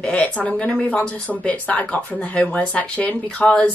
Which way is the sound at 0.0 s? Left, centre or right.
Centre.